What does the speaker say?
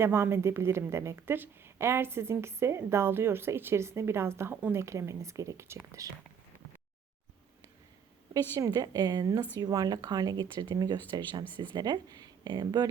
Devam edebilirim demektir. Eğer sizinkisi dağılıyorsa içerisine biraz daha un eklemeniz gerekecektir. Ve şimdi nasıl yuvarlak hale getirdiğimi göstereceğim sizlere. Böyle.